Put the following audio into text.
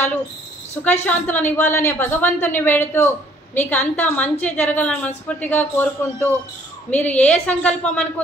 సుఖశాంతులను ఇవ్వాలని భగవంతుని వేడుతూ మీకు అంతా మంచి జరగాలని మనస్ఫూర్తిగా కోరుకుంటూ, మీరు ఏ సంకల్పం.